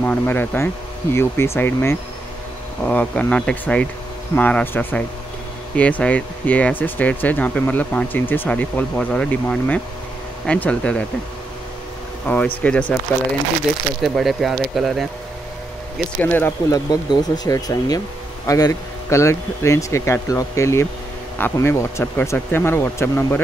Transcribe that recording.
Demand में रहता है, यूपी साइड में और कर्नाटक साइड, महाराष्ट्र साइड, ये ऐसे स्टेट्स है जहाँ पे मतलब 5 इंची साड़ी फॉल बहुत ज़्यादा डिमांड में एंड चलते रहते हैं। और इसके जैसे आप कलर रेंज भी देख सकते हैं, बड़े प्यारे कलर हैं। इसके अंदर आपको लगभग 200 शेड्स आएंगे। अगर कलर रेंज के कैटलॉग के लिए आप हमें व्हाट्सअप कर सकते हैं, हमारा व्हाट्सअप नंबर है।